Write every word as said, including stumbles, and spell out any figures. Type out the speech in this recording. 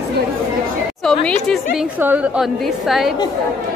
So meat is being sold on this side.